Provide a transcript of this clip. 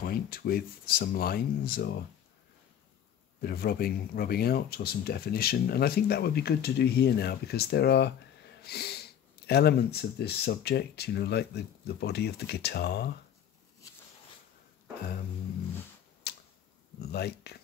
Point with some lines or a bit of rubbing out or some definition. And I think that would be good to do here now, because there are elements of this subject, you know, like the body of the guitar, like